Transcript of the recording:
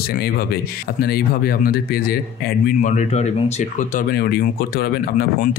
Same এইভাবে আপনারা এইভাবে আপনাদের পেজের অ্যাডমিন, মডারেটর এবং সেট করতে পারবেন এবং রিমুভ করতে পারবেন আপনার ফোন।